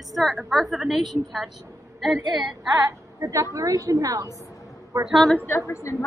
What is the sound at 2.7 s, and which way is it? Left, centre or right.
A woman's voice, right.